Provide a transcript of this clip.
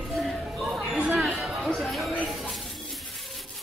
不是啊，我想要。